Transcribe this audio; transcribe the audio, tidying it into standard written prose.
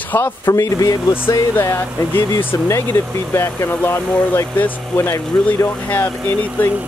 Tough for me to be able to say that and give you some negative feedback on a lawnmower like this when I really don't have anything